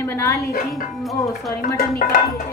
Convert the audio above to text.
बना ली थी, ओ सॉरी मटर निकाल लिए थे।